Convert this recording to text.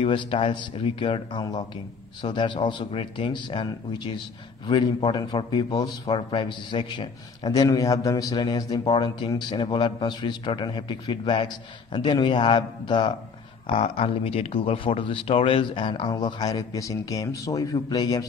US tiles required unlocking. So that's also great things, and which is really important for peoples for privacy section. And then we have the miscellaneous, the important things, enable advanced restart and haptic feedbacks. And then we have the unlimited Google Photos storage and unlock higher FPS in games. So if you play games